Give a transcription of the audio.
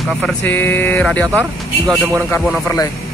Cover si radiator juga udah menggunakan carbon overlay.